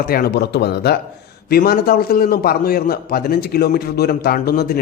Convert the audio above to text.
വാർത്തയാണ് പുറത്തുവന്നത്. വിമാനത്താവളത്തിൽ നിന്നും പറന്നുയർന്ന് 15 കിലോമീറ്റർ ദൂരം താണ്ടുന്നതിനിടെ.